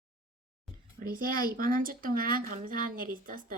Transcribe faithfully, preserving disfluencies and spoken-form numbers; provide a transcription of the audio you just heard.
우리 세아 이번 한 주 동안 감사한 일 있었어요?